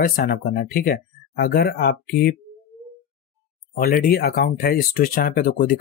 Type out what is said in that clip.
Sign up करना है, ठीक है। अगर आपकी ऑलरेडी अकाउंट है इस ट्विच चैनल पे तो कोई दिक्कत।